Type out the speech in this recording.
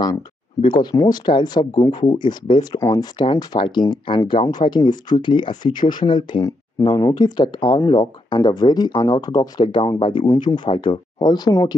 Ground. Because most styles of Gungfu is based on stand fighting and ground fighting is strictly a situational thing. Now notice that arm lock and a very unorthodox takedown by the Wing Chun fighter. Also notice